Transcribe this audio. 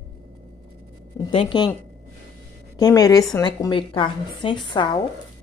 Não tem quem mereça, né, comer carne sem sal.